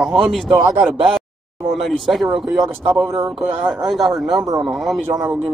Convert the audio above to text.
Homies though, I got a bad on 92nd real quick. Y'all can stop over there real quick. I ain't got her number on the homies. Y'all not gonna give me.